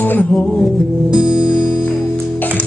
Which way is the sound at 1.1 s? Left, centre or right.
Right.